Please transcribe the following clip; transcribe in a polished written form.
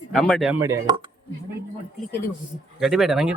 ಅಂಬಡಿ ಅಂಬಡಿ. ಗಡಿ ಬೇಡ ನಂಗೆ.